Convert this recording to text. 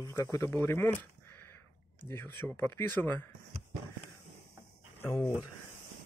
Какой-то был ремонт. Здесь вот все подписано. Вот.